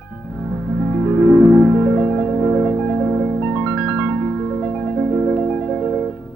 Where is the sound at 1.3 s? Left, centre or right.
Centre.